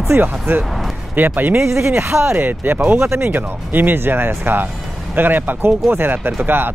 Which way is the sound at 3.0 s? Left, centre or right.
Right.